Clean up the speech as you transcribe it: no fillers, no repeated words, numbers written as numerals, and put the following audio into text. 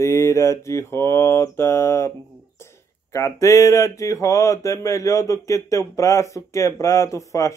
Cadeira de roda. Cadeira de roda é melhor do que teu braço quebrado,